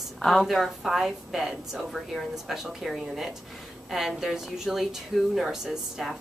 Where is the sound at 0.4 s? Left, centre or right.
Centre.